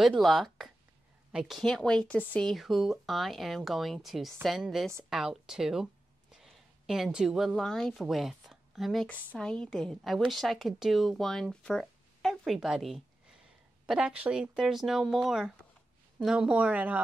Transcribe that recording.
Good luck. I can't wait to see who I am going to send this out to and do a live with. I'm excited. I wish I could do one for everybody, but actually there's no more. No more at